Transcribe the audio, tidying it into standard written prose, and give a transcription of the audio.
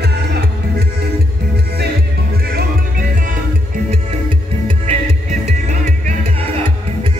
Se volvió más el que se va.